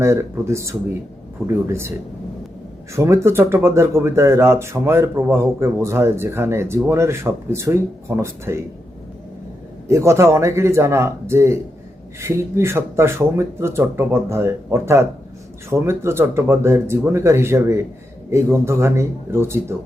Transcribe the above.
প্রতিচ্ছবি ফুটে উঠেছে। সৌমিত্র চট্টোপাধ্যায়ের কবিতায় রাত সময়ের প্রবাহকে বোঝায়, যেখানে জীবনের সব কিছুই ক্ষণস্থায়ী। এ কথা অনেকেরই জানা যে শিল্পী সত্তা সৌমিত্র চট্টোপাধ্যায়, অর্থাৎ সৌমিত্র চট্টোপাধ্যায়ের জীবনীকার হিসাবে এই গ্রন্থখানি রচিত।